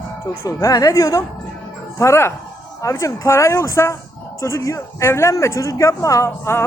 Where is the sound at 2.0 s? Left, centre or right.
Left.